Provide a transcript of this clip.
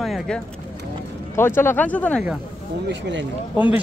Aka. Toychalar qanchadan ekan? 15 million. 15.